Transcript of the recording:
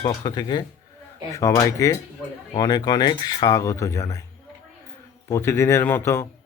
পক্ষ থেকে সবাইকে অনেক অনেক স্বাগত জানাই। প্রতিদিনের মতো।